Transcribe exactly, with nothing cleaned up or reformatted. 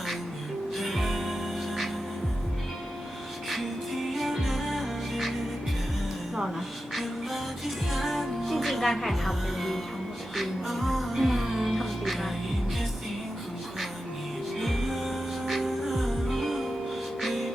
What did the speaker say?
หล่อนะ จริงๆ การถ่ายทำ MV ทั้งหมดอะดีหมดเลยนะ อืม ทำดีมาก